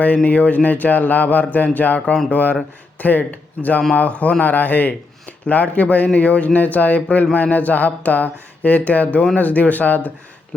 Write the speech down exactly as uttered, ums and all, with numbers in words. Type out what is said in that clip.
बहीण योजनेच्या लाभार्थ्यांच्या अकाउंटवर थेट जमा होणार आहे. लाडकी बहीण योजनेचा एप्रिल महिन्याचा हप्ता येत्या दोनच दिवसात.